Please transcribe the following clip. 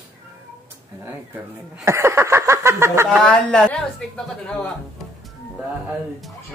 Ay, karne. Tala. Kaya, TikTok ko tanawa. Taal.